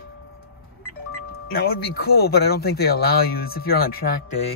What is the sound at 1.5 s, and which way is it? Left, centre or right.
Speech, left.